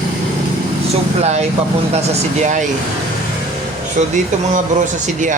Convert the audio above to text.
Supply papunta sa CDI. So dito mga bro sa CDI,